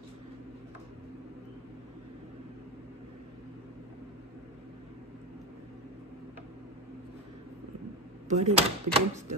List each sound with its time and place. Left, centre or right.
8.3 s speech: right